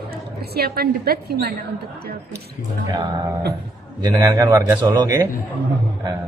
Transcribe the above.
Persiapan debat gimana untuk Cawapres? Ya, jenengan kan warga Solo nggih.